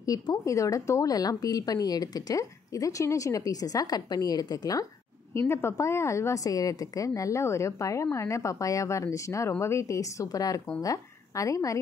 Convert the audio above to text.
இப்போது இதோட தோலெல்லாம் பீல் பண்ணி எடுத்துட்டு இதை சின்ன சின்ன பீசஸாக கட் பண்ணி எடுத்துக்கலாம். இந்த பப்பாயா அல்வா செய்கிறதுக்கு நல்ல ஒரு பழமான பப்பாயாவாக இருந்துச்சுன்னா ரொம்பவே டேஸ்ட் சூப்பராக இருக்குங்க. அதே மாதிரி.